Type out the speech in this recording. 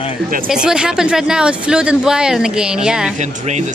It's what happened right now at Flood in Bayern again, yeah. We can drain the